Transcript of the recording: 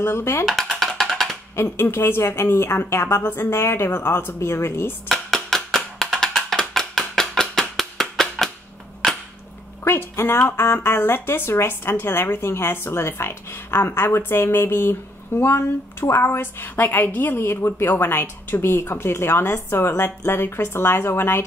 A little bit. And in case you have any air bubbles in there, they will also be released. Great, and now I let this rest until everything has solidified. I would say maybe 1-2 hours. Like ideally it would be overnight, to be completely honest. So let it crystallize overnight.